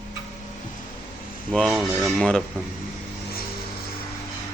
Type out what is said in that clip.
బాగున్నాయి ఎంఆర్ఎఫ్.